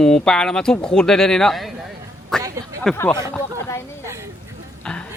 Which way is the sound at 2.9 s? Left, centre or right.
Centre.